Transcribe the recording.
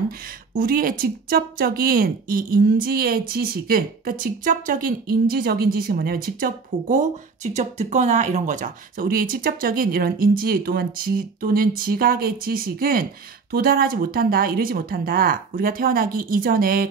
우리의 직접적인 이 인지의 지식은, 그러니까 직접적인 인지적인 지식은 뭐냐면 직접 보고 직접 듣거나 이런 거죠. 그래서 우리의 직접적인 이런 인지 또는 지각의 지식은 도달하지 못한다, 이르지 못한다. 우리가 태어나기 이전에.